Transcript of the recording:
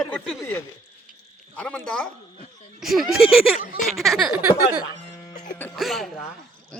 கொட்டுது அது. அனுமந்தா.